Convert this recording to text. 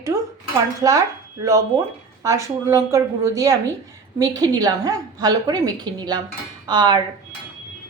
একটু কর্নফ্লাওয়ার, লবণ আর শুকনো লঙ্কার গুঁড়ো দিয়ে আমি মেখে নিলাম। হ্যাঁ, ভালো করে মেখে নিলাম। আর